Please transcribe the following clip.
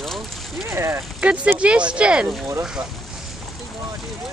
Yeah. Good suggestion. Water, but.